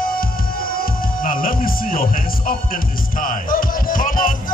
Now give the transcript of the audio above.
Now let me see your hands up in the sky. Come on.